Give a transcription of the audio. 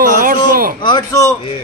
800। 800।